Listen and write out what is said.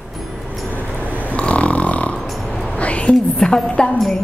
Exatamente.